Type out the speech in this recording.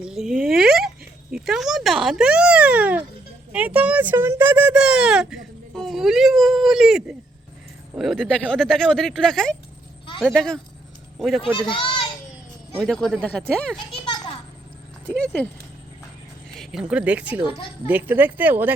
এটা আমার দাদা, এটা আমার সন্ধ্যা দাদা। বলি বলি, ওই ওদের দেখা, ওদের দেখা, ওদের একটু দেখাই, ওদের দেখা, ওই দেখো ওদের, ওই দেখো ওদের দেখাচ্ছে। হ্যাঁ ঠিক আছে, এরকম করে দেখছিল, দেখতে দেখতে ও।